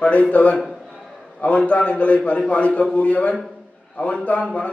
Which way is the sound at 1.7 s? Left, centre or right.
Left.